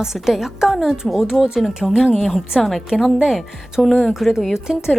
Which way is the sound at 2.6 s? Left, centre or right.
Centre.